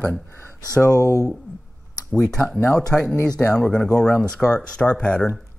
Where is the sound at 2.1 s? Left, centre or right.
Centre.